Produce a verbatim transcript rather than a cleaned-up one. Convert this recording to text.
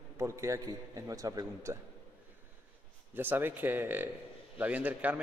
¿Por qué aquí? Es nuestra pregunta. Ya sabéis que la Virgen del Carmen